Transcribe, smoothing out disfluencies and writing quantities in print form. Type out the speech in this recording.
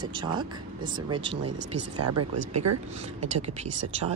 Of chalk. This piece of fabric was bigger. I took a piece of chalk.